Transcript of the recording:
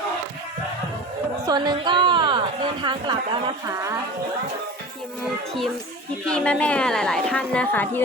ส่วนหนึ่งก็เดินทางกลับแล้วนะคะ ทีมพี่ๆแม่ๆหลาย ๆ ท่านนะคะที่